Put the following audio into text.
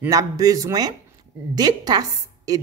N ap bezwen 2 tas.